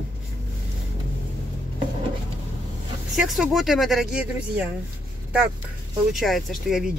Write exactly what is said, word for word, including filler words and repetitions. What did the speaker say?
Всех с субботой, мои дорогие друзья. Так получается, что я видео.